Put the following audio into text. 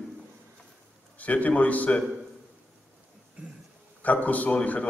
Sjetimo ih se kako su oni